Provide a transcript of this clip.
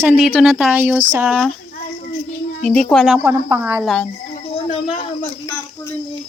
Nandito na tayo sa, hindi ko alam kung anong pangalan. Oo naman, magtarpulin eh.